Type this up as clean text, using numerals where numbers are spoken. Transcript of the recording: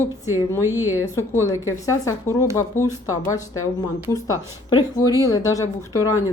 Хлопці, мої соколики, вся ця хвороба пуста, бачите, обман, пуста. Прихворіли, навіть був хто ранений.